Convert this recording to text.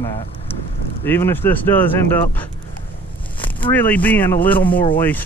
That. Even if this does end up really being a little more waste.